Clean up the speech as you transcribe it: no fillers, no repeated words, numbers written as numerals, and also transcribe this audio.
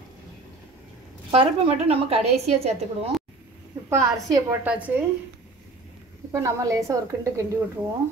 பருப்பை மட்டும் நம்ம கடைசியாக சேர்த்துக்கிடுவோம். இப்போ அரிசியை போட்டாச்சு. இப்போ நம்ம லேசாக ஒரு கிண்டு கிண்டி விட்ருவோம்.